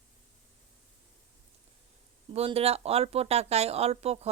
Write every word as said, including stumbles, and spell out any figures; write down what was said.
বন্ধুরা, অল্প টাকায় অল্প।